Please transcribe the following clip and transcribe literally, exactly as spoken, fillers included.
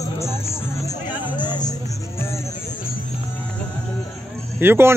You कौन?